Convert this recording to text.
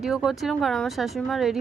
Video করছিলাম, কারণ আমার শাশুড়ি মা রেডি।